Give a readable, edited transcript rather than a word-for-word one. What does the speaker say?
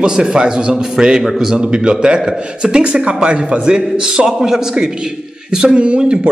Você faz usando framework, usando biblioteca, você tem que ser capaz de fazer só com JavaScript. Isso é muito importante.